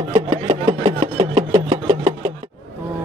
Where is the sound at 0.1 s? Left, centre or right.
Right.